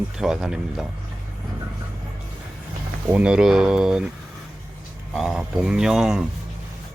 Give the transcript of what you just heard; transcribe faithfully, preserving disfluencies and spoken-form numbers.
태화산입니다. 오늘은 아 봉령.